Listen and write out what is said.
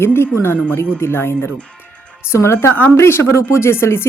ಎಂದಿಗೂ ನಾನು ಮರೆಯುವುದಿಲ್ಲ ಎಂದರು. ಸುಮಲತಾ ಅಂಬರೀಶ್ ಅವರು ಪೂಜೆ ಸಲ್ಲಿಸಿ.